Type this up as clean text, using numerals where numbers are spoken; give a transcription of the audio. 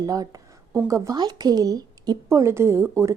Lord. உங்கள் வாழ்க்கையில் இப்பொழுது ஒரு